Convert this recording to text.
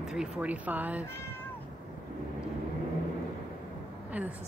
3:45. And this is